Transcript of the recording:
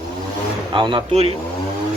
А в натурі.